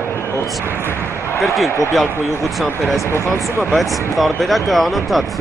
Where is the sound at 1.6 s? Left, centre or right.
Left.